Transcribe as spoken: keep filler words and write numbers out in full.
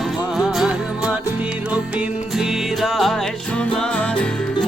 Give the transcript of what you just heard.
আমার মাটির পিঞ্জিরায় সোনার।